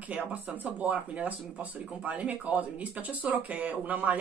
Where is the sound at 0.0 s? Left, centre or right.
Right.